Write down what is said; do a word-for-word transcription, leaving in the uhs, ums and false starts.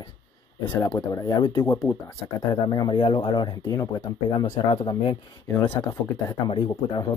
Esa es la puta verdad. Y árbitro hijo de puta, saca tarjeta también amarilla a los, a los argentinos porque están pegando hace rato también y no le saca fucking tarjeta amarilla, hijo de puta. Nosotros.